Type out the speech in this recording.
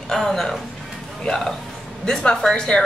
I don't know, y'all. This is my first hair.